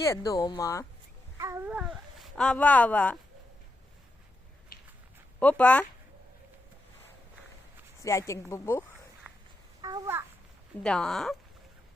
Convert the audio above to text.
Є дома. А Вава. Опа. Святик бубух. Да.